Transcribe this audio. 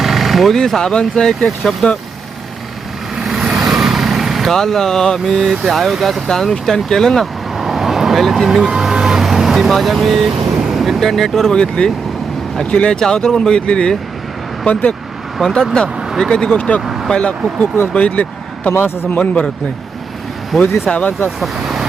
मोदी साहेबांचा एक एक शब्द काल मी ते अयोध्याचं ते अनुष्ठान केलं ना, पहिले ती न्यूज ती माझ्या मी इंटरनेटवर बघितली. ॲक्च्युली याच्या अगोदर पण बघितलेली आहे, पण ते म्हणतात ना, एखादी गोष्ट पहिला खूप खूप दिवस बघितली तर माणसाचं मन भरत नाही. मोदी साहेबांचा.